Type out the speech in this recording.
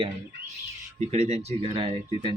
आहे. इकडे त्यांची घरं आहे. ते.